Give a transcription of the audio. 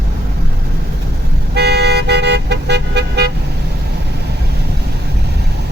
(no speech)